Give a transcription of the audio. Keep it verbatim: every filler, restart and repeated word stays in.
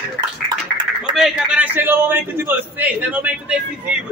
Momento, agora chegou o momento de vocês, é momento decisivo.